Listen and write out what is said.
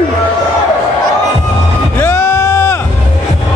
Yeah!